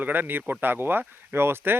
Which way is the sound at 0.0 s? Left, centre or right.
Right.